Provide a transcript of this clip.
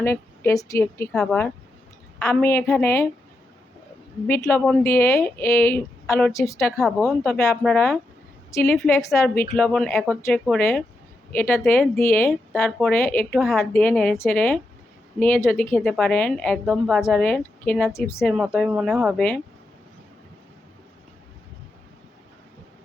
অনেক টেস্টি একটি খাবার। আমি এখানে বিট লবণ দিয়ে এই আলুর চিপসটা খাবো, তবে আপনারা চিলি ফ্লেক্স আর বিট লবণ একত্রে করে এটাতে দিয়ে তারপরে একটু হাত দিয়ে নেড়েচেড়ে নিয়ে যদি খেতে পারেন, একদম বাজারের কেনা চিপসের মতোই মনে হবে।